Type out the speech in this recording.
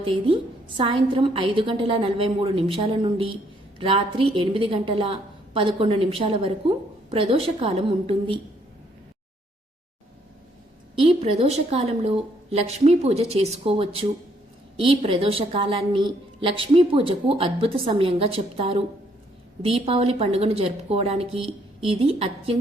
తేదీ సాయంత్రం 5:43 నుండి రాత్రి 8:11 వరకు ప్రదోషకాలం ఉంటుంది. ఈ ప్రదోషకాలంలో లక్ష్మీ పూజ చేసుకోవచ్చు. ఈ ప్రదోషకాలాన్ని లక్ష్మీ పూజకు అద్భుత సమయంగా చెప్తారు. దీపావళి పండుగను జరుపుకోవడానికి ఇది అత్యంత